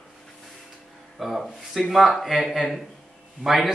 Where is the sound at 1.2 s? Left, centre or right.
Centre.